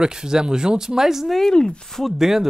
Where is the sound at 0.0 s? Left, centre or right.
Right.